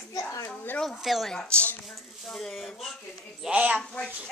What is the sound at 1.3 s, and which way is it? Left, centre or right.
Speech, centre.